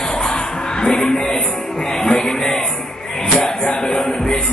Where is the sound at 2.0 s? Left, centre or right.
Left.